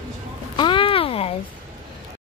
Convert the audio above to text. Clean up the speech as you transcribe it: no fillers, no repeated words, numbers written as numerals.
Ass.